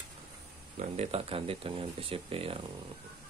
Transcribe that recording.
Nanti tak ganti dengan PCB yang